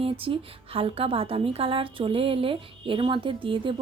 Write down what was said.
নিয়েছি। হালকা বাদামি কালার চলে এলে এর মধ্যে দিয়ে দেব।